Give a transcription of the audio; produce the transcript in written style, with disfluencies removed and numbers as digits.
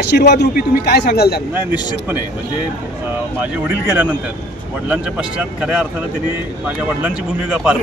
आशीर्वाद रूपी तुम्ही काय सांगाल त्यांना? नाही, निश्चितपणे म्हणजे माझे वडील गेल्यानंतर वडिलांच्या पश्चात खऱ्या अर्थानं त्यांनी माझ्या वडिलांची भूमिका पार.